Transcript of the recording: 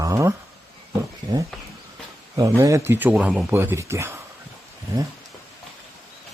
이렇게. 그 다음에 뒤쪽으로 한번 보여드릴게요. 이렇게.